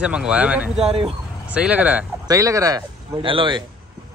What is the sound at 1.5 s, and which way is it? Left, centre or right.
Speech, centre.